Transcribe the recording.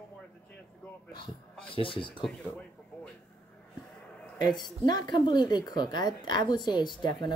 This is cooked though. It's not completely cooked. I would say it's definitely.